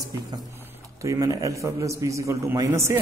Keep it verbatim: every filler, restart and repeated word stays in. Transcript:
B का। तो ये मैंने alpha plus B equal to minus A।